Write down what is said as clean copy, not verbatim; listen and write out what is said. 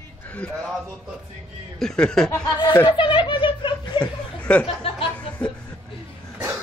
Elázott a cigi. Ez a legnagyobb probléma.